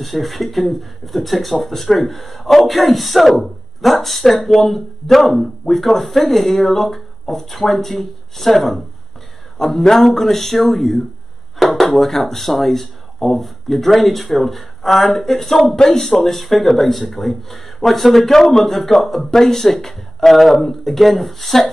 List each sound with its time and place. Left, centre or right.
0.0 s a man's voice: centre